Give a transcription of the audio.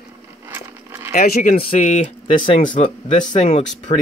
As you can see, this thing looks pretty